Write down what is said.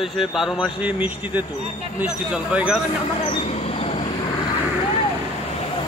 সে 12 মাসি মিষ্টি তেঁতুল, মিষ্টি জলপাই গাছ।